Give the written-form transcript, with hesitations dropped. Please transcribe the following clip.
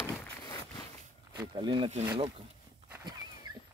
Que Kalina tiene loca.